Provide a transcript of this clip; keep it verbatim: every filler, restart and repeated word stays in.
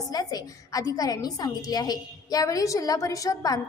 असल्याचे अधिकाऱ्यांनी सांगितले आहे. यावेळी जिल्हा परिषद बांधकाम.